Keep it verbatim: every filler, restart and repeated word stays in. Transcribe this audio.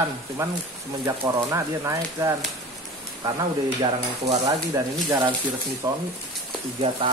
Cuman semenjak corona dia naik kan, karena udah jarang yang keluar lagi. Dan ini garansi resmi Sony tiga tahun.